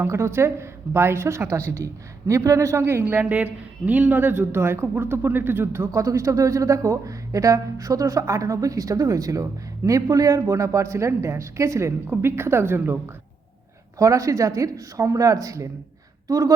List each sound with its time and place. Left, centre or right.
0.0 s a woman's voice: right
3.2 s speech: centre
5.9 s speech: right
12.0 s a woman's voice: right
14.0 s speech: right